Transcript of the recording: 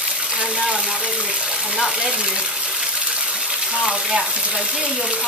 I know I'm not letting your claws out, because if I do, you'll be